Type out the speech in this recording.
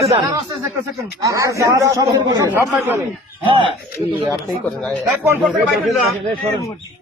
আপনি করেন।